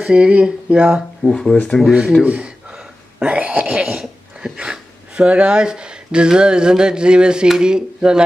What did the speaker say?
CD, yeah. Ooh, Resident Evil 2. So guys, this is Resident Evil CD. So.